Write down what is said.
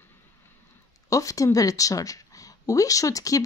Of temperature. We should keep.